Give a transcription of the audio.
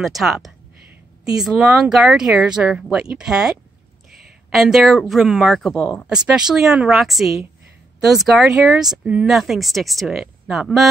The top. These long guard hairs are what you pet, and they're remarkable, especially on Roxy. Those guard hairs, nothing sticks to it. Not mud.